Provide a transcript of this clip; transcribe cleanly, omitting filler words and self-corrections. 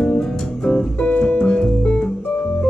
(no speech)